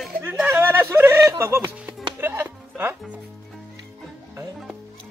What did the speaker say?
Rinna wala suri. Bagwa bus. Ha?